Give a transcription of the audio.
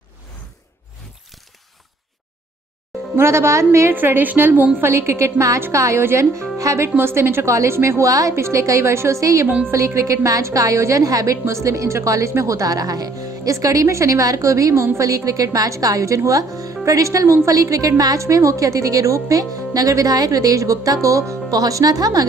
मुरादाबाद में ट्रेडिशनल मूंगफली cricket match का आयोजन हैबिट मुस्लिम इंटर कॉलेज में हुआ। पिछले कई वर्षों से ये मूंगफली क्रिकेट मैच का आयोजन हैबिट मुस्लिम इंटर कॉलेज में होता आ रहा है। इस कड़ी में शनिवार को भी मूंगफली क्रिकेट मैच का आयोजन हुआ। ट्रेडिशनल मूंगफली क्रिकेट मैच में मुख्य अतिथि के रूप में नगर विधायक रितेश गुप्ता को पहुंचना था, मगर।